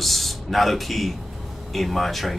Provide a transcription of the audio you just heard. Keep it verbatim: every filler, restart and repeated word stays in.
Not a key in my training.